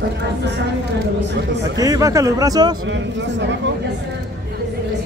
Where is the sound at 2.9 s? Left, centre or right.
Right.